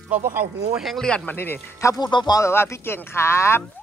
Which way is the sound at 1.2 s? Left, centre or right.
Left.